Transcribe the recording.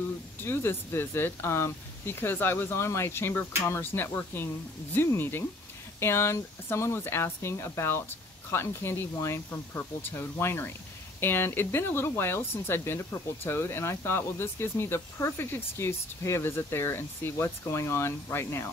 Do this visit because I was on my Chamber of Commerce networking Zoom meeting and someone was asking about cotton candy wine from Purple Toad Winery. And it'd been a little while since I'd been to Purple Toad, and I thought, well, this gives me the perfect excuse to pay a visit there and see what's going on right now.